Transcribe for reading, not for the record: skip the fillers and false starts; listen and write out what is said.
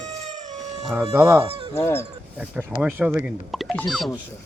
আর দাদা, হ্যাঁ। একটা সমস্যা আছে কিন্তু। কিসের সমস্যা?